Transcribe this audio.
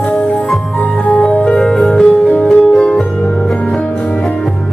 (no speech)